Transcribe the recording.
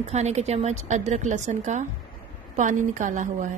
खाने के चम्मच अदरक लहसुन का पानी निकाला हुआ है।